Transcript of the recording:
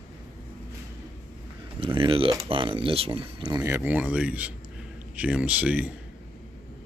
But I ended up finding this one. I only had one of these GMC.